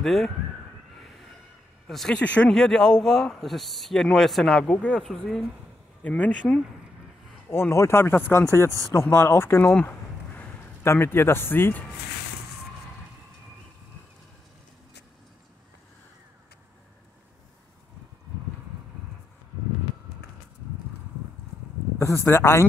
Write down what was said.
Das ist richtig schön hier, die Aura. Das ist hier neue Synagoge zu sehen in München. Und heute habe ich das Ganze jetzt nochmal aufgenommen, damit ihr das seht. Das ist der Eingang.